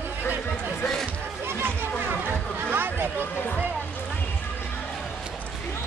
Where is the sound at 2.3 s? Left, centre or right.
Right.